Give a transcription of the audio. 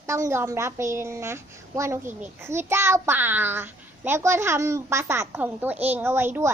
ต้องยอมรับเลยนะ ว่านกอีกคือเจ้าป่า แล้วก็ทำปราสาทของตัวเองเอาไว้ด้วย